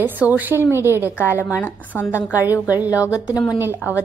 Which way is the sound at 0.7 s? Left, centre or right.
Right.